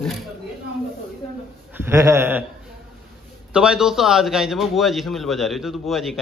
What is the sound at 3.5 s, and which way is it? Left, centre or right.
A man's voice, centre.